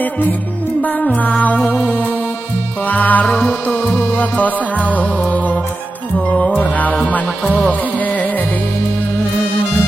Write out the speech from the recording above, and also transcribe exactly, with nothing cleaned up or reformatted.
นิดบ้างเงา กว่ารู้ตัวก็เศร้า โทเรามันก็แค่ดิน